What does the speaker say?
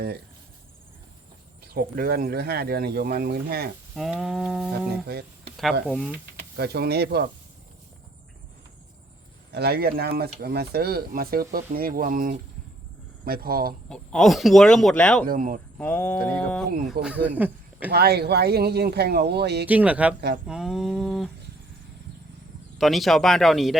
6 เดือนหรือ5 เดือนอยู่ประมาณ15,000 อ๋อ ครับในเฟซ ครับผม ก็ช่วงนี้พวก อะไรเวียดนามมาซื้อปุ๊บนี้วัวมันไม่พอ อ๋อวัวเริ่มหมดแล้ว เริ่มหมด อ๋อ ตอนนี้ก็พุ่งพุ่งขึ้น ควายยิ่งแพงกว่าวัวอีก จริงเหรอครับ ครับ อ๋อตอนนี้ชาวบ้านเราหนีได้